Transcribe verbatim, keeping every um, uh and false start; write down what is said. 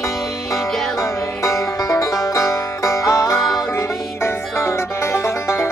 Delamain, I'll get even someday.